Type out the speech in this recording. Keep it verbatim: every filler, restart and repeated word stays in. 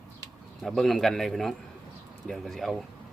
มาเบิ่งนำกันเลยพี่น้อง เดี๋ยวก็สิเอา